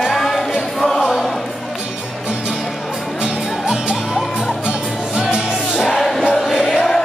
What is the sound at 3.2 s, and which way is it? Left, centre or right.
Music, centre.